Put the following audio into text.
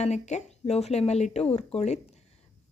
ನಿಧಾನಕ್ಕೆ ಲೋ ಫ್ಲೇಮಲ್ಲಿಟ್ಟು ಹುರ್ಕೊಳ್ಳಿ.